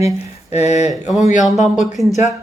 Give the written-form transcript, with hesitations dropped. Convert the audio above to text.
Ama bir yandan bakınca.